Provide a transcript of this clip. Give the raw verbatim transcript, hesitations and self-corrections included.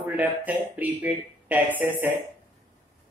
डेब्ट है, prepaid taxes है।